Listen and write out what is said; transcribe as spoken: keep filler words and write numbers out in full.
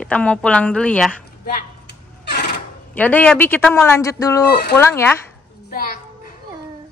Kita mau pulang dulu ya. Yaudah ya Bi, kita mau lanjut dulu pulang ya.